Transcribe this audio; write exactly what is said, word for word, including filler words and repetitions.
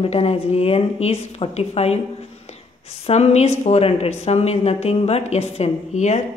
Written as A N is forty-five. Sum is four hundred. Sum is nothing but S N. Here.